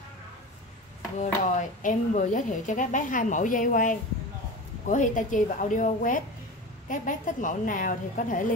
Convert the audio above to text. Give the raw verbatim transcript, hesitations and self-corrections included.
Vừa rồi em vừa giới thiệu cho các bác hai mẫu dây quang của Hitachi và Audio Quest. Các bác thích mẫu nào thì có thể liên